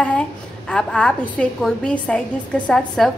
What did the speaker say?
है। अब आप इसे कोई भी साइड डिश के साथ सर्व।